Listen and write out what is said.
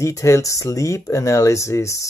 Detailed sleep analysis.